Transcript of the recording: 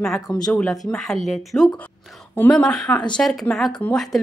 معكم جولة في محلات لوك، و même راح نشارك معاكم واحد.